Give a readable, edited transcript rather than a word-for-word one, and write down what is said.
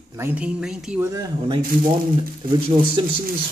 1990, were there? Or 91, original Simpsons.